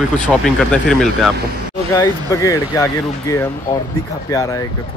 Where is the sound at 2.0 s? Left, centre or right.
Centre.